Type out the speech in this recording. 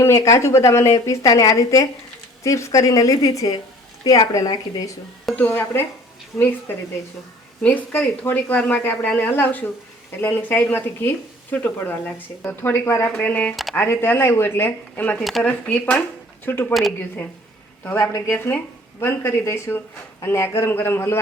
મેં કાજુ બદામ અને પિસ્તાને આ રીતે ચિપ્સ કરીને લીધી છે, તે આપણે નાખી દઈશું. બધું હવે આપણે મિક્સ કરી દઈશું. મિક્સ કરી થોડીક વાર માટે આપણે આને હલાવશું એટલે એની સાઈડમાંથી ઘી છૂટું પડવા લાગશે. તો થોડીક વાર આપણે એને આ રીતે હલાવ્યું એટલે એમાંથી સરસ ઘી પણ છૂટું પડી ગયું છે. તો હવે આપણે ગેસને બંધ કરી દઈશું અને આ ગરમ ગરમ હલવા.